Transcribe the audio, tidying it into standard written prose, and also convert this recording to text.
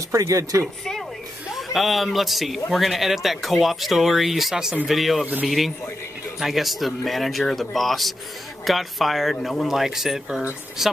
It's pretty good too. Let's see. We're going to edit that co-op story. You saw some video of the meeting. I guess the manager, the boss, got fired. No one likes it, or some.